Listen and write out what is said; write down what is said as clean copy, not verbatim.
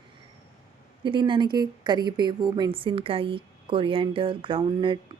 ಇಲ್ಲಿ ನನಗೆ ಕರಿಬೇವು, ಮೆಣಸಿನ್ಕಾಯಿ, ಕೊರಿಯಾಂಡರ್, ಗ್ರೌಂಡ್ನಟ್.